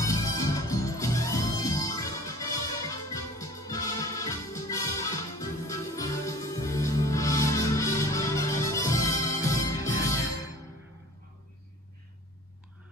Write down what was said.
(no speech)